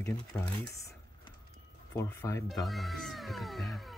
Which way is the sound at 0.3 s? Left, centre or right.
Centre.